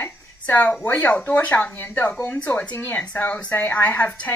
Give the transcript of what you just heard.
So 我有多少年的工作经验? So say I have 10.